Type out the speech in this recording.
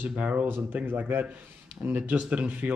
barrels and things like that, and it just didn't feel